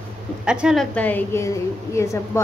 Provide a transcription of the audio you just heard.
अच्छा लगता है ये सब।